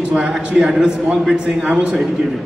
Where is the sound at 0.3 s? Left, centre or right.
Centre.